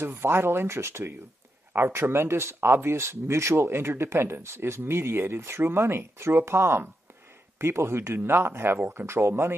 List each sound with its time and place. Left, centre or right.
0.0 s speech: right